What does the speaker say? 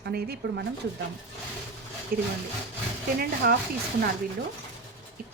అనేది ఇప్పుడు మనం చూద్దాం. ఇదిగోండి, 10.5 తీసుకున్నారు వీళ్ళు.